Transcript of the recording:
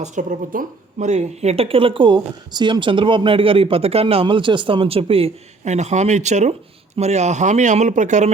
రాష్ట్ర ప్రభుత్వం. మరి ఎట్టకేలకు సీఎం చంద్రబాబు నాయుడు గారు ఈ పథకాన్ని అమలు చేస్తామని చెప్పి ఆయన హామీ ఇచ్చారు. మరి ఆ హామీ అమలు ప్రకారమే.